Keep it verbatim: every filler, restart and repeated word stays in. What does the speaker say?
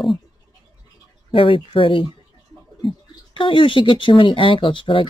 Very pretty. Don't usually get too many anklets, but I